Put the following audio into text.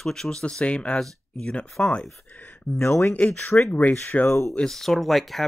Which was the same as Unit 5. Knowing a trig ratio is sort of like